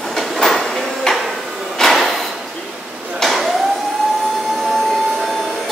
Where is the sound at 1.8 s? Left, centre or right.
Centre.